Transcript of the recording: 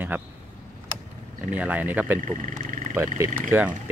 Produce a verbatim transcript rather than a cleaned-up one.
ครับ ไม่มีอะไรอันนี้ก็เป็นปุ่มเปิดปิดเครื่อง